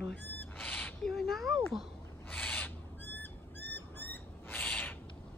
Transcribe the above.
Noise. You're an owl.